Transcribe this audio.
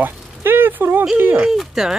Ó. Ih, furou aqui, ó. Eita,